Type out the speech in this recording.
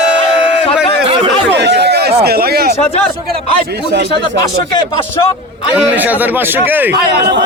19,000, 19,500 কে 500। 19,500 কে?